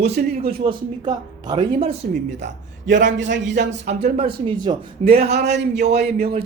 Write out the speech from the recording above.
무엇을 읽어 주었습니까? 바로 이 말씀입니다. 열왕기상 2장 3절 말씀이죠. 내 하나님 여호와의 명을.